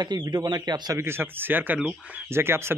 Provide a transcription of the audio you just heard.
कि वीडियो बना के आप सभी के साथ शेयर कर लूँ, जाके आप सभी।